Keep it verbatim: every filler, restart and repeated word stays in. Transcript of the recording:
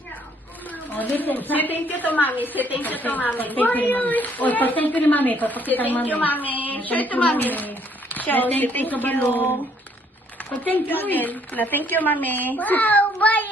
Oh, listen. Say thank you to mommy. Say thank you to mommy. Thank you ni Mami. Oh, pa-thank you ni Mami. Papakita ni Say thank you, Mami. Show it to mommy. Show. Say thank Thank you sa you. balon. Pa-thank you eh. Again. Na thank you, mommy. Wow, bye.